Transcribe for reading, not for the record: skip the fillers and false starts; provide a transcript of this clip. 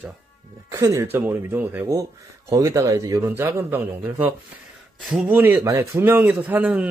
큰 1.5룸 이 정도 되고, 거기다가 이제 요런 작은 방 정도. 그래서 두 분이, 만약에 두 명이서 사는